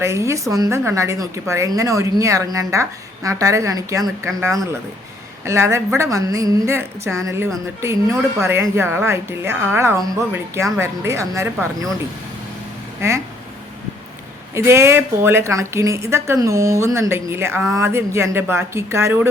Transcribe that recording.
ഈ സ്വന്തം കണ്ണാടി നോക്കി പറയാം, എങ്ങനെ ഒരുങ്ങി ഇറങ്ങണ്ട, നാട്ടുകാരെ കാണിക്കാൻ നിൽക്കണ്ട എന്നുള്ളത്. അല്ലാതെ ഇവിടെ വന്ന് എന്റെ ചാനലിൽ വന്നിട്ട് എന്നോട് പറയാൻ ഈ ആളായിട്ടില്ല, ആളാവുമ്പോൾ വിളിക്കാൻ വരണ്ട്, അന്നേരം പറഞ്ഞോണ്ടി. ഇതേപോലെ കണക്കിന് ഇതൊക്കെ നോവുന്നുണ്ടെങ്കിൽ ആദ്യം ഇജ്ജ് എന്റെ ബാക്കിക്കാരോട്.